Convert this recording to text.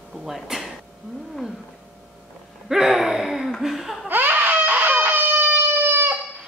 What?